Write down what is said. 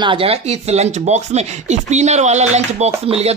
आ जाएगा इस lunch box में। स्पिनर वाला लंच बॉक्स मिल गया।